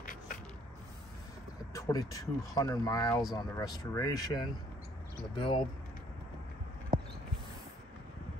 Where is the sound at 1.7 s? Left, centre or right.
Centre.